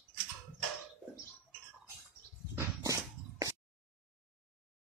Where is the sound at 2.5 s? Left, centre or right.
Right.